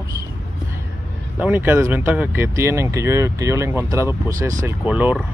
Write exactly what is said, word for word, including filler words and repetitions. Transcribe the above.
La única desventaja que tienen, que yo, que yo le he encontrado, pues es el color.